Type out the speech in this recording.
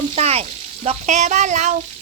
ใต้ ดอกแคบ้านเรา